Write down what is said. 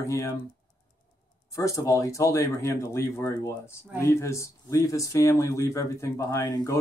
Abraham, first of all, he told Abraham to leave where he was. Right. Leave his family, leave everything behind, and go